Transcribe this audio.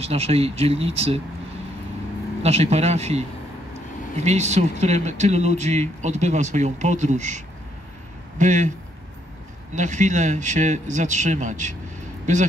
Naszej dzielnicy, naszej parafii, w miejscu, w którym tylu ludzi odbywa swoją podróż, by na chwilę się zatrzymać, by za